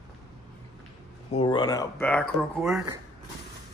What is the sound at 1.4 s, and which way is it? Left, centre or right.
Speech, centre.